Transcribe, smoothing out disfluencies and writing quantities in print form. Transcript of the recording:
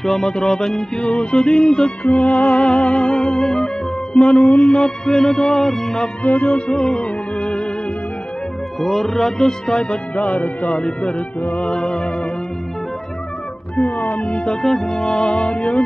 Ca me trovo 'nchiuso dint' ccà, ma nun appena torno a vedé 'o sole, corro addò staje pe' darte 'a libertà. Canta, canario.